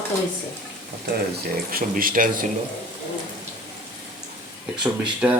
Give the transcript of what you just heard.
কত হয়েছে? কত হয়েছে? 120টা হয়েছিল, 120টা।